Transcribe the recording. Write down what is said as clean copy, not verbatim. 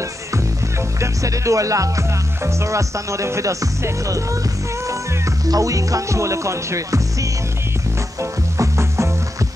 Them say the door locked, so Rasta know them for just settle. How we control the country. See?